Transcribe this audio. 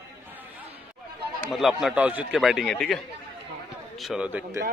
मतलब अपना टॉस जीत के बैटिंग है, ठीक है, चलो देखते हैं।